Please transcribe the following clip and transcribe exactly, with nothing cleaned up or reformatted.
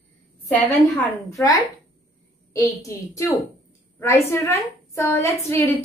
seven hundred eighty-two. Right, children? So let's read it.